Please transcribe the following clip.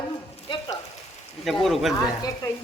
Tractor. એટલે પૂરું કરી દે. ટ્રેક્ટર.